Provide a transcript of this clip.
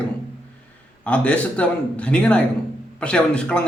ആ ദേശത്ത് അവൻ ധനികനായിരുന്നു. പക്ഷേ അവൻ നിഷ്കളങ്കനായിരുന്നു.